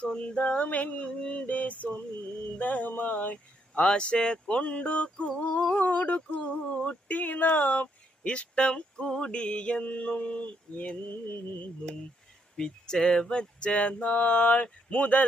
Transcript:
സ്വന്തമെന്റെ സ്വന്തമായി ആശ കൊണ്ടു കൂടു കൂട്ടി നാം ഇഷ്ടം കൂടിയെന്നും എന്നും പിച്ച വച്ച നാൾ മുതൽ.